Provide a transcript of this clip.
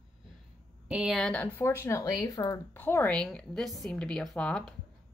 And unfortunately for pouring, this seemed to be a flop.